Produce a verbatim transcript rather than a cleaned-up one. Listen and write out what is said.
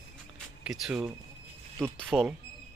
কিছু তুতফল।